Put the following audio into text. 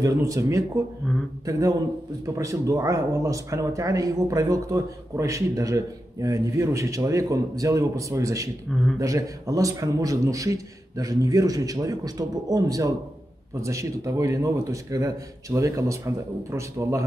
Вернуться в Мекку, тогда он попросил дуа у Аллаха سبحانه وتعالى, и его провел кто? Курайшит, даже неверующий человек, он взял его под свою защиту. Даже Аллах سبحانه может внушить даже неверующему человеку, чтобы он взял под защиту того или иного. То есть когда человек, Аллах سبحانه просит у Аллаха.